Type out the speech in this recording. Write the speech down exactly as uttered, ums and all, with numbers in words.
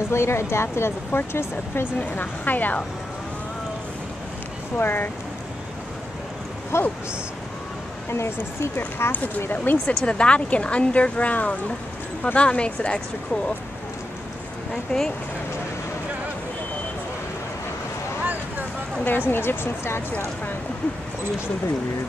Was later adapted as a fortress, a prison, and a hideout for popes. And there's a secret passageway that links it to the Vatican underground. Well, that makes it extra cool, I think. And there's an Egyptian statue out front. There's something weird.